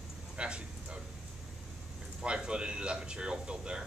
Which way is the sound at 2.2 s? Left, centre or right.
Centre.